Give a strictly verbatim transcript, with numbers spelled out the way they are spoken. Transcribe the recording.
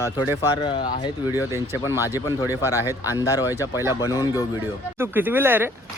थोडेफार आहेत व्हिडिओ त्यांचे पण, माझे पण थोडेफार आहेत. अंधार व्हायच्या पहिला बनवून घेऊ व्हिडिओ. तू कितवीला आहे रे?